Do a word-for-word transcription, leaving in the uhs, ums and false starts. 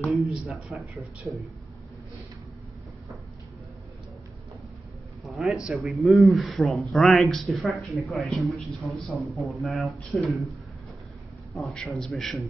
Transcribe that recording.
Lose that factor of two. All right, so we move from Bragg's diffraction equation, which is what's on the board now, to our transmission.